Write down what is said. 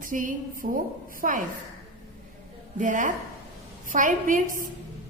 3, 4, 5. There are 5 beads.